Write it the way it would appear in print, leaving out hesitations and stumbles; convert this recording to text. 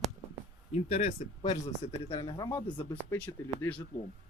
Інтереси, перш за все, територіальної громади забезпечити людей житлом.